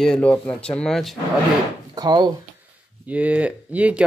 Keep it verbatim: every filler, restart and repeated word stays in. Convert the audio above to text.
ये लो अपना चम्मच, अभी खाओ। ये ये क्या।